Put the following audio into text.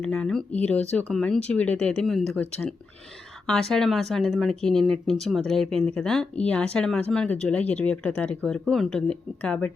ఈరోజు ఒక మంచి వీడియోతో అయితే ముందుకు వచ్చాను. ఆషాఢ మాసం అనేది మనకి నిన్నటి నుంచి మొదలైపోయింది కదా. ఈ ఆషాఢ మాసం మనకి జూలై 21వ తారీఖు వరకు ఉంటుంది. కాబట్టి.